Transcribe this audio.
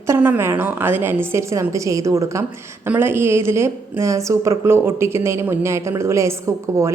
എത്ര എണ്ണം വേണോ അതിനനുസരിച്ച് നമുക്ക് ചെയ്ത് കൊടുക്കാം. നമ്മൾ ഈ ഇതിൽ സൂപ്പർ ഗ്ലൂ ഒട്ടിക്കുന്നതിന് മുന്നായിട്ട് നമ്മളിതുപോലെ എസ് ഹുക്ക് പോലെ.